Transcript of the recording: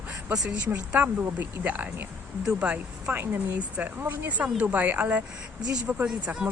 Bo stwierdziliśmy, że tam byłoby idealnie. Dubaj, fajne miejsce. Może nie sam Dubaj, ale gdzieś w okolicach.